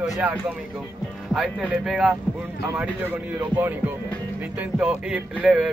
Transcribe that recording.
Ya cómico. A este le pega un amarillo con hidropónico. Intento ir leve.